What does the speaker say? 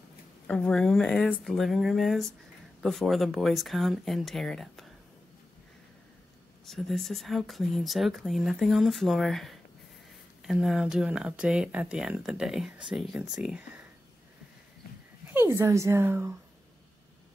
room is, the living room is, before the boys come and tear it up. So this is how clean, so clean, nothing on the floor. And then I'll do an update at the end of the day so you can see. Hey, Zozo.